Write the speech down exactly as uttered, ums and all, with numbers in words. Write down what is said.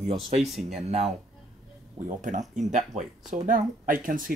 He was facing, and now we open up in that way. So now I can see.